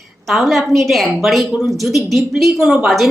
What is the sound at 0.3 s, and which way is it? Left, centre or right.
Speech, centre.